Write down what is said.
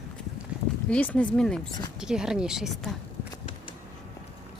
Ліс не змінився, тільки гарніший став.